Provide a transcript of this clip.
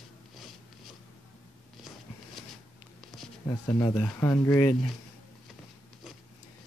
That's another 100.